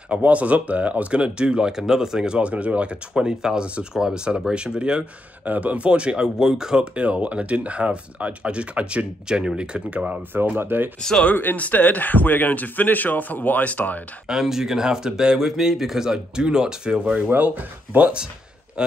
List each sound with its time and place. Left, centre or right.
0.3 s speech: right
2.4 s speech: right
5.4 s speech: right; by 6.9 s centre
7.0 s speech: right
10.6 s speech: right
11.0 s speech: centre
11.5 s speech: left
14.2 s speech: centre
17.2 s speech: right
18.8 s speech: right